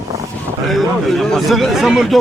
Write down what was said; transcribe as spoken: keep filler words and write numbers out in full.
За- Замордовані.